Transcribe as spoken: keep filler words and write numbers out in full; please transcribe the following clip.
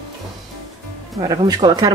Agora vamos colocar